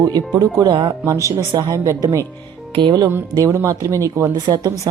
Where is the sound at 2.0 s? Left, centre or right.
Right.